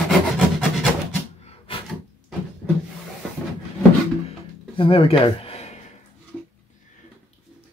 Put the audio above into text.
And there we go.